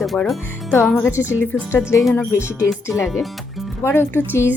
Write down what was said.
পারো। তো আমার কাছে চিলি ফ্লেক্সটা দিলেই যেন বেশি টেস্টি লাগে। আবারও একটু চিজ।